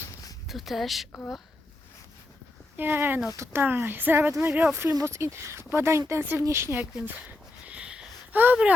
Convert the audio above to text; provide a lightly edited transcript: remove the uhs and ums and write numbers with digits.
Tu też, o. Nie no, totalnie. Zaraz będę nagrywał film, bo pada intensywnie śnieg, więc. Dobra.